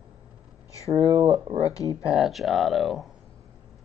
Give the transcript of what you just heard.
True rookie patch auto.